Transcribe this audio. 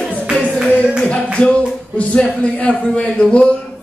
Especially we have Joe, who's traveling everywhere in the world.